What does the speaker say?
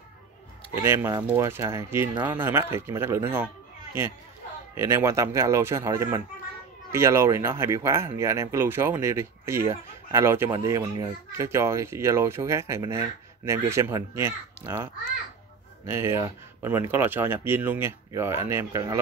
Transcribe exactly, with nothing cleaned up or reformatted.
Thì anh em mà mua xài hàng zin nó nó hơi mắc thiệt nhưng mà chất lượng nó ngon nha. Thì anh em quan tâm cái alo số điện thoại cho mình. Cái Zalo thì nó hay bị khóa, thành ra anh em cứ lưu số mình đi đi, cái gì alo cho mình đi, mình có cho Zalo số khác thì mình em anh em vô xem hình nha. Đó. Thì bên mình có lò xo nhập zin luôn nha. Rồi anh em cần alo.